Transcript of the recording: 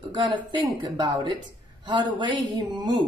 Gonna think about it, how the way he moves.